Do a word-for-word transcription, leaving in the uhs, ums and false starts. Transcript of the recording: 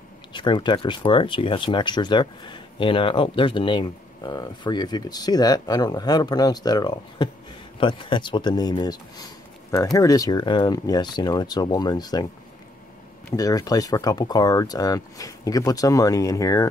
Screen protectors for it, so you have some extras there. And, uh, oh, there's the name uh, for you if you could see that. I don't know how to pronounce that at all, but that's what the name is. Uh, here it is here. Um, yes, you know, it's a woman's thing. There's a place for a couple cards. Um, you can put some money in here.